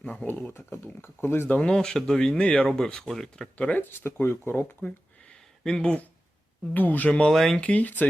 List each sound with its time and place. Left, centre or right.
0.0 s speech: centre
0.3 s speech: left
1.5 s speech: centre
3.6 s speech: left
5.3 s a sound: centre
6.7 s speech: left
7.1 s speech: centre